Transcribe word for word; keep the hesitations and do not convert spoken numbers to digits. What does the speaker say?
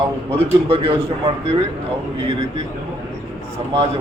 ನಾವು ಬದುಕಿನ ಬಗ್ಗೆ ಯೋಚನೆ ಮಾಡ್ತೀವಿ, ಅವರು ಈ ರೀತಿ ಸಮಾಜ.